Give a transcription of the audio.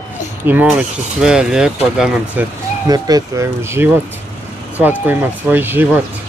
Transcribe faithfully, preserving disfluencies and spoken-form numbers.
I molit ću sve lijepo da nam se ne petljaju u život. Svatko ima svoj život.